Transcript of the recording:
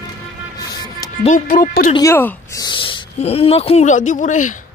वो पूरा ऊपर चढ़ गया, नाखून उड़ा दी पूरे।